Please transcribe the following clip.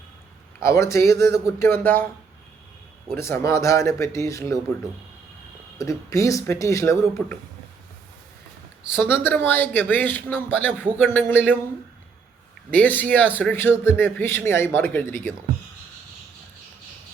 അവർ ചെയ്തത് കുറ്റം എന്താ? ഒരു സമാധാന പെറ്റീഷനിൽ ഒപ്പിട്ടു, ഒരു പീസ് പെറ്റീഷനിൽ അവർ ഒപ്പിട്ടു. സ്വതന്ത്രമായ ഗവേഷണം പല ഭൂഖണ്ഡങ്ങളിലും ദേശീയ സുരക്ഷിതത്വത്തിന് ഭീഷണിയായി മാറിക്കഴിഞ്ഞിരിക്കുന്നു.